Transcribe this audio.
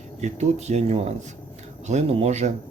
І тут є нюанс. Глину може